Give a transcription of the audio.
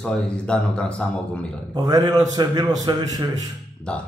Iz dana u dan samo gomilali. Poverilaca je bilo sve više i više. Da.